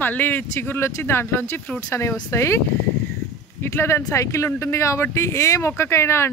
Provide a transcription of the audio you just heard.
మళ్ళీ చిగుర్లు వచ్చి దాంట్లోంచి ఫ్రూట్స్ అనేవి వస్తాయి. ఇట్లా దాని సైకిల్ ఉంటుంది కాబట్టి ఏ మొక్కకైనా.